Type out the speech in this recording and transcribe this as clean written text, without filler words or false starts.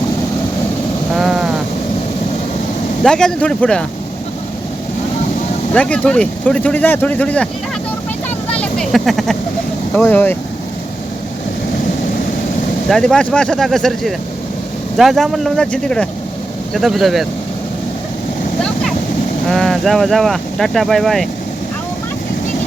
हां, जा की अजून थोडी पुढं जा की, थोडी थोडी थोडी जा, थोडी थोडी जा. 1,500 रुपये चालू झाले ते. होय होय, जा दे, बास बास आता घसरची. जा जा म्हणलं, जाशील तिकडं त्या धबधब्यात. जाऊ काय? हां, जावा जावा, tata bye bye. अहो, मासे.